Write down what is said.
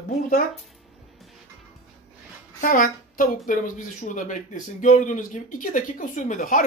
Burada hemen tavuklarımız bizi şurada beklesin. Gördüğünüz gibi 2 dakika sürmedi.